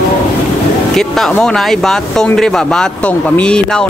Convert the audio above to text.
Kita mo na ay batong diri ba, batong paminaw.